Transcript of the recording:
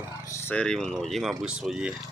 Все рівно, їм аби свої.